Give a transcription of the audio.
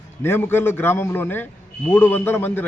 నేమకల్లు గ్రామంలోనే 300 మంది.